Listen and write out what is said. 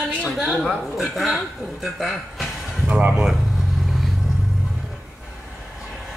Nem andando. Vou tentar. Olha lá, amor.